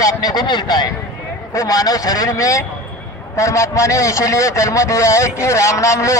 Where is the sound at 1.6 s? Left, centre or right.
Left.